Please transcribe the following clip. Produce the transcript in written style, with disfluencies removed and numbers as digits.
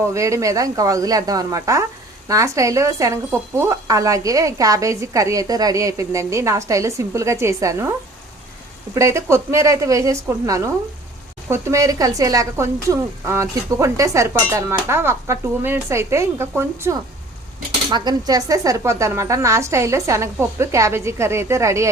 వేడి మీద ఇంకా వదిలేద్దాం అనమాట. నా స్టైల్ శనగపప్పు అలాగే క్యాబేజీ కర్రీ అయితే రెడీ అయిపోయిందండి. నా స్టైల్ సింపుల్గా చేశాను. ఇప్పుడైతే కొత్తిమీర అయితే వేసేసుకుంటున్నాను. కొత్తిమీర కలిసేలాగా కొంచెం తిప్పుకుంటే సరిపోద్ది అనమాట. ఒక్క 2 మినిట్స్ అయితే ఇంకా కొంచెం మగ్గనిచ్చేస్తే సరిపోద్ది అనమాట. నా స్టైల్లో శనగపప్పు క్యాబేజీ కర్రీ అయితే రెడీ.